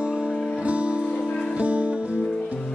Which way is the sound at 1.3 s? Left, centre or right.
Centre.